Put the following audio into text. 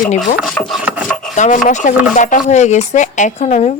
নিব। তো আমার মশলাগুলি বাটা হয়ে গেছে। এখন আমি